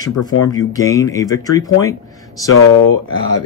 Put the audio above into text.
Performed, you gain a victory point. So